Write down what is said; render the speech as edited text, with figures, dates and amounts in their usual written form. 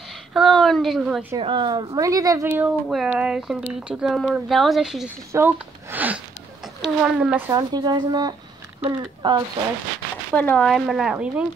Hello, and Jason Comics here. When I did that video where I can do YouTube anymore, that was actually just a joke. I wanted to mess around with you guys in that. But, oh, sorry. But no, I'm not leaving.